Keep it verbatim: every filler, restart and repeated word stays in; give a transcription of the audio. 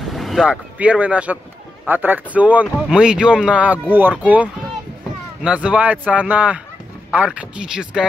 Так, первый наш аттракцион. Мы идем на горку. Называется она Арктическая.